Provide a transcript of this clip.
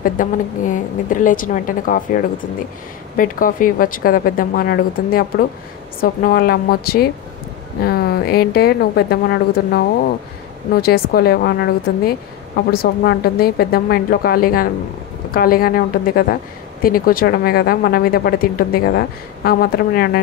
పెద్దమ్మని నిద్ర లేచిన వెంటనే కాఫీ అడుగుతుంది. బెడ్ కాఫీ ఇవ్వచ్చు కదా పెద్దమ్మ అని అడుగుతుంది. అప్పుడు స్వప్న వాళ్ళ అమ్మ వచ్చి, ఏంటే నువ్వు పెద్దమ్మని అడుగుతున్నావు, నువ్వు చేసుకోలేవా అని అడుగుతుంది. అప్పుడు స్వప్న అంటుంది, పెద్దమ్మ ఇంట్లో ఖాళీగానే ఉంటుంది కదా, తిని కూర్చోవడమే కదా, మన మీద పడి తింటుంది కదా, ఆ మాత్రం నేను.